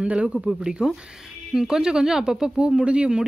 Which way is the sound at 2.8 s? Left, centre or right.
Right.